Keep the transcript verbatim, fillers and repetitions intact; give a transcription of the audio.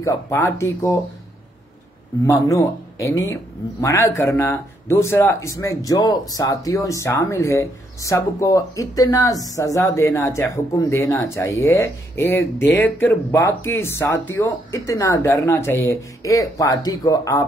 का पार्टी को ममनू यानी मना करना। दूसरा, इसमें जो साथियों शामिल है सबको इतना सजा देना चाहिए, हुक्म देना चाहिए, एक देखकर बाकी साथियों इतना डरना चाहिए। ये पार्टी को आप।